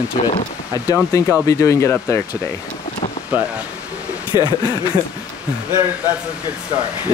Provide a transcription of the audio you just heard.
Into it. I don't think I'll be doing it up there today, but yeah. There, that's a good start.